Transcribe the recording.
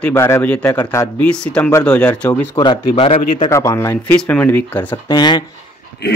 12 बजे तक, अर्थात 20 सितंबर 2024 को रात्रि 12 बजे तक आप online fees payment भी कर सकते हैं।